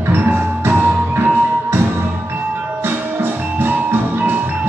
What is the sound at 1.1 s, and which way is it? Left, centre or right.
Music, right.